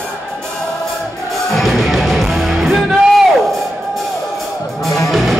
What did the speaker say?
You know.